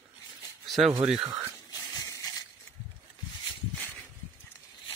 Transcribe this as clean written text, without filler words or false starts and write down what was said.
Все в горіхах.